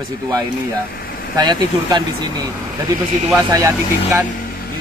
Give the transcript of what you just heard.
Besi tua ini ya. Saya tidurkan di sini. Jadi besi tua saya titipkan.